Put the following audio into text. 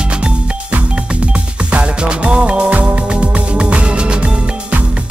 Sally, come home.